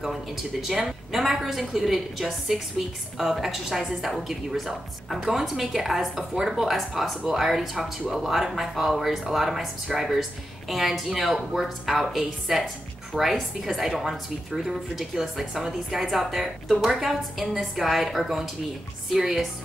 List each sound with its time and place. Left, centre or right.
0.0 s a woman's voice: centre
13.1 s a woman's voice: centre
13.7 s a woman's voice: centre